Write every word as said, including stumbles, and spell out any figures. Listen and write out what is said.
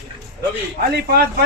રવિ. હાલી પાંચ.